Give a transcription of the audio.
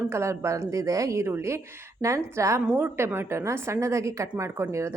Colour ಬಂದಿದೆ ಈರುಳ್ಳಿ. ನಂತರ 3 ಟೊಮೆಟೊನ ಸಣ್ಣದಾಗಿ ಕಟ್ ಮಾಡ್ಕೊಂಡಿರೋದು.